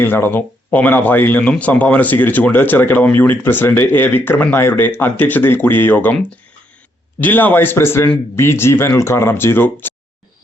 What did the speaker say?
നടന്നു. ഓമനാഭായിൽ നിന്നും സംഭാവന സ്വീകരിച്ചുകൊണ്ട് Chirakkadavam unit president A Vikraman നായരുടെ അധ്യക്ഷതയിൽ കൂടിയ യോഗം ജില്ലാ vice president B ജീവൻ ഉദ്ഘാടനം ചെയ്തു.